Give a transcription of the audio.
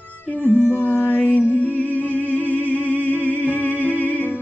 In my need.